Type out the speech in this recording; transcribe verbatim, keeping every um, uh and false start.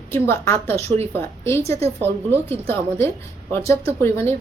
কিংবা আতা, শরীফা, এই জাতীয় ফলগুলো কিন্তু আমাদের পর্যাপ্ত পরিমাণে।